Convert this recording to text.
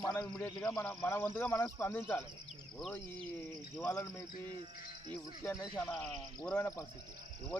మనం ఇమీడియట్గా మన వంతుగా మనం స్పందించాలి. ఇప్పుడు ఈ జీవాలను మేపి ఈ వృత్తి అనేది చాలా ఘోరమైన పరిస్థితి. ఎవరు.